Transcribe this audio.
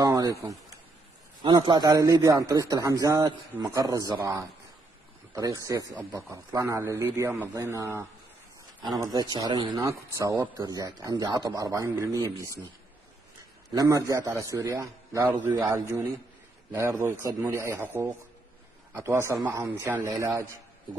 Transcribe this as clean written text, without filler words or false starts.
السلام عليكم. أنا طلعت على ليبيا عن طريق الحمزات مقر الزراعات، عن طريق سيف أبو بكر. طلعنا على ليبيا، مضينا، أنا مضيت شهرين هناك وتصاوبت ورجعت، عندي عطب 40% بجسمي. لما رجعت على سوريا لا رضوا يعالجوني، لا يرضوا يقدموا لي أي حقوق. أتواصل معهم مشان العلاج.